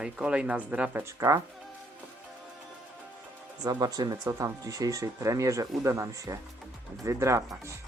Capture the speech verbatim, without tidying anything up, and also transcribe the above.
I kolejna zdrapeczka. Zobaczymy, co tam w dzisiejszej premierze uda nam się wydrapać.